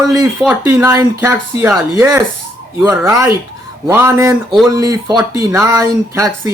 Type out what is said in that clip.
Only 49 Khaksiyal. Yes, you are right. One and only 49 Khaksiyal.